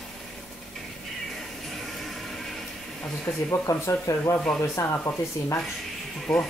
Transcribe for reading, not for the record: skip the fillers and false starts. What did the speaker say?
En tout cas, c'est pas comme ça que le joueur va réussir à remporter ses matchs. Surtout pas.